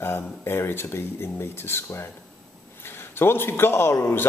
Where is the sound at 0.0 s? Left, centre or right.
Left.